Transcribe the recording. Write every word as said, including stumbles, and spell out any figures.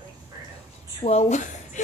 Whoa.